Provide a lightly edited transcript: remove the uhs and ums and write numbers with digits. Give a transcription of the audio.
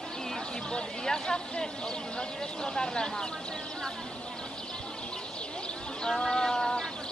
Y podrías hacer, o si no quieres frotar la mano. Ah.